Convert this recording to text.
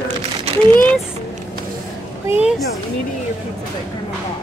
Please? Please? No, you need to eat your pizza that Grandma bought.